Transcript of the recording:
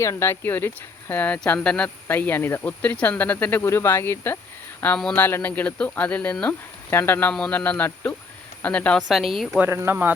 ഉണ്ടാക്കിയ ഒരു ചന്ദന തൈയാണിത്. ഒത്തിരി ചന്ദനത്തിന്റെ കുരു പാകിയിട്ട് മൂന്നാലെണ്ണം കിളുത്തു. അതിൽ നിന്നും രണ്ടെണ്ണം മൂന്നെണ്ണം നട്ടു. എന്നിട്ട് അവസാനം ഈ ഒരെണ്ണം.